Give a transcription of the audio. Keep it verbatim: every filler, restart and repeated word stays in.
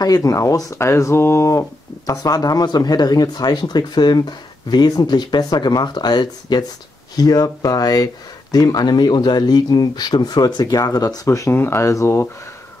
Aus. Also das war damals im Herr der Ringe Zeichentrickfilm wesentlich besser gemacht als jetzt hier bei dem Anime, und da liegen bestimmt vierzig Jahre dazwischen. Also.